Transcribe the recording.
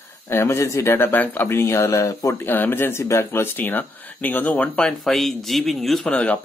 Emergency data bank அப்படி நீங்கள் அதில் போட்டு எமர்ஜென்சி பேங்க்ல வச்சிட்டீங்கன்னா நீங்கள் வந்து 1.5 GB நீங்கள் யூஸ் பண்ணதுக்கு.